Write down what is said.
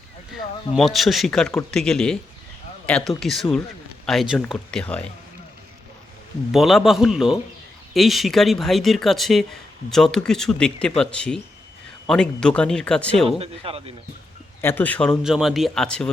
মৎস্য শিকার করতে গেলে এত কিছুর আয়োজন করতে হয়। বলা বাহুল্য, এই শিকারী ভাইদের কাছে যত কিছু দেখতে পাচ্ছি, অনেক দোকানির কাছেও এত সরঞ্জামাদি আছে।